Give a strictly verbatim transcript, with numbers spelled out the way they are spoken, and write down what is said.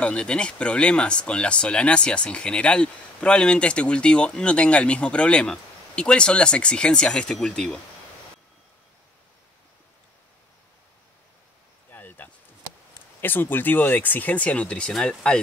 Donde tenés problemas con las solanáceas en general, probablemente este cultivo no tenga el mismo problema. ¿Y cuáles son las exigencias de este cultivo? Alta. Es un cultivo de exigencia nutricional alta.